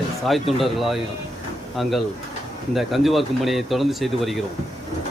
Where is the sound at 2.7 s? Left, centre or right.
Centre.